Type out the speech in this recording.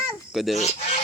Kudu.